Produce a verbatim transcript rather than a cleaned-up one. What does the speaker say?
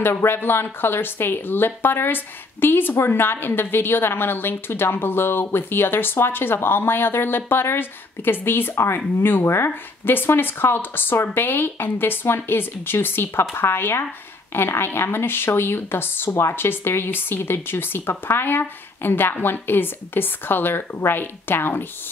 The Revlon ColorStay Lip Butters. These were not in the video that I'm gonna link to down below with the other swatches of all my other lip butters because these are newer. This one is called Sorbet and this one is Juicy Papaya. And I am gonna show you the swatches. There you see the Juicy Papaya, and that one is this color right down